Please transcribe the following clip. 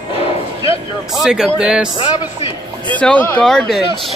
Sick of this. So garbage.